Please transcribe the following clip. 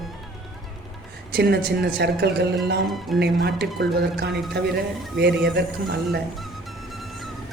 சின்ன சின்ன சறுக்கல்கள் எல்லாம் உன்னை மாற்றிக்கொள்வதற்கானே தவிர வேறு எதற்கும் அல்ல.